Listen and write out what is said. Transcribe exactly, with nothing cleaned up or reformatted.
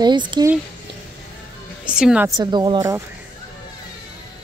Полицейский семнадцать долларов.